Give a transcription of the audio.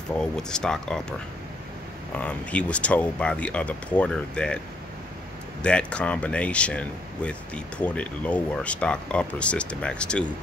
With the stock upper. He was told by the other porter that that combination with the ported lower stock upper Systemax 2